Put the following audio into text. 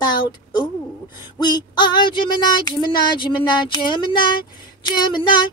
Ooh, we are Gemini, Gemini, Gemini, Gemini, Gemini.